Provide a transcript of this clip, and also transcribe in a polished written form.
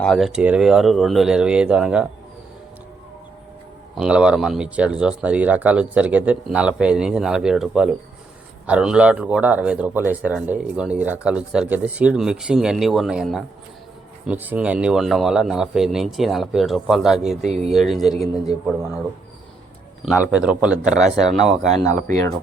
August 26, 2025 అనగా మంగళవారం మనం ఇచ్చాడు చూస్తున్నారు. ఈ రకాలు వచ్చేసరికి అయితే 45 నుంచి 47 రూపాయలు. ఆ రెండు లాట్లు కూడా 65 రూపాయలు వేసారండి. ఇదిగోండి, ఈ రకాలు వచ్చేసరికి అయితే సీడ్ మిక్సింగ్ అన్నీ ఉన్నాయన్న. మిక్సింగ్ అన్నీ ఉండడం వల్ల 45 నుంచి 47 రూపాయల దాకా అయితే ఇవి వేయడం జరిగిందని చెప్పాడు మనోడు. 45 రూపాయలు ఇద్దరు రాశారన్న, ఒక ఆయన 47.